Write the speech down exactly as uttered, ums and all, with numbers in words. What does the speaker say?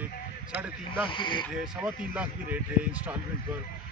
साढ़े तीन लाख की रेट है, सवा तीन लाख भी रेट है इंस्टॉलमेंट पर।